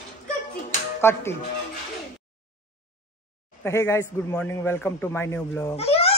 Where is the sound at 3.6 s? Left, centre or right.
Centre.